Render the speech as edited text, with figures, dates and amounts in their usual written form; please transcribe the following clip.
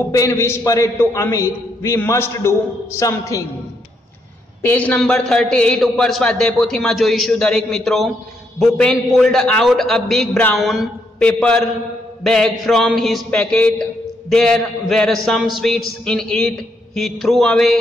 Bhupen whispered to Amit, "We must do something." Page number 38 ઉપર સ્વાધ્યાય પોથીમાં જોઈશું દરેક મિત્રો. Bhupen pulled out a big brown paper bag from his pocket. There were some sweets in it. He threw away.